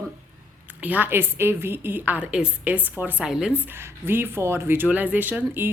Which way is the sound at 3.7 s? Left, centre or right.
Right.